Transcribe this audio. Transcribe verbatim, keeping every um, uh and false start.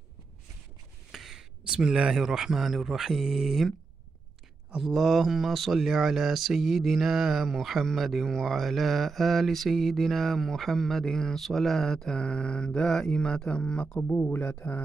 بسم الله الرحمن الرحيم. اللهم صل على سيدنا محمد وعلى آل سيدنا محمد صلاة دائمة مقبولة.